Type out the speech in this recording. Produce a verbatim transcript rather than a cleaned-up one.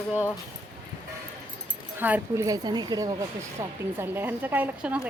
हार फुल घ्यायचं आणि इकडे बघा कशी चॅटिंग चालली आहे. ह्यांचं काय लक्ष नसतं.